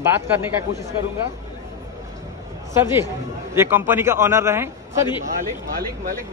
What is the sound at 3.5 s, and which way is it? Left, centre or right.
Speech, centre.